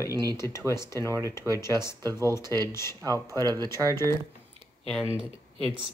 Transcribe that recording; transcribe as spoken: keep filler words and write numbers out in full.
What you need to twist in order to adjust the voltage output of the charger, and it's